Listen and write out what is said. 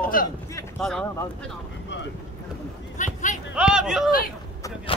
나. 아, 미안.